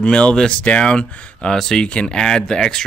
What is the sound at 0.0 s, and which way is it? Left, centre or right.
Speech, left.